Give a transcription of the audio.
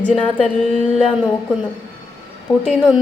ഫ്രിഡ്ജിനകത്തെല്ലാം നോക്കുന്നു. പൂട്ടിന്നൊന്നും.